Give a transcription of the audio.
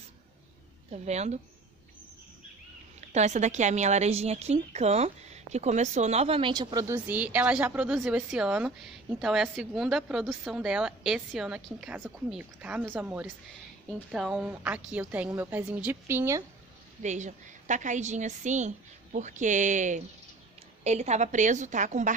Tá vendo? Então essa daqui é a minha laranjinha Kinkan, que começou novamente a produzir. Ela já produziu esse ano, então é a segunda produção dela esse ano aqui em casa comigo, tá, meus amores? Então aqui eu tenho meu pezinho de pinha, vejam, tá caidinho assim, porque ele tava preso, tá, com